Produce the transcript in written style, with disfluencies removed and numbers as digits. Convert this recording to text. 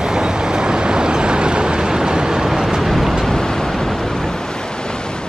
(no speech)